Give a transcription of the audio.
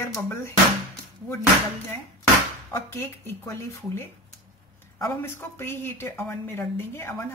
Air bubble है वो निकल जाए और केक इक्वली फूले। अब हम इसको pre heated oven में रख देंगे। अवन।